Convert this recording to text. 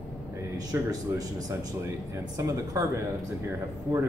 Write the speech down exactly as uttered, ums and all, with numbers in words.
a sugar solution essentially, and some of the carbon atoms in here have four